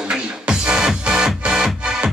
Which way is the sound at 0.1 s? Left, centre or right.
Centre.